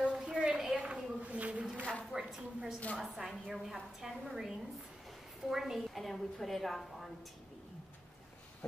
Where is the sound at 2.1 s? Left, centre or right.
Centre.